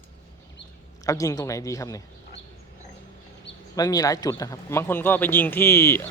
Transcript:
เอายิงตรงไหนดีครับเนี่ย มันมีหลายจุดนะครับ บางคนก็ไปยิงที่